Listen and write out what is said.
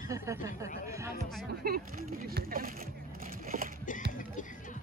You sure can.